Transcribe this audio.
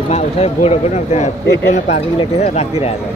उसै बोर्ड पनि त्यहाँ पोलमा पार्किङ लेखेको छ, राखिदिइरहेको छ।